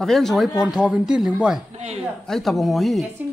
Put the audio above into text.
Ka ven soi pon tho vin tin ling boi. Ai tabang ho hi.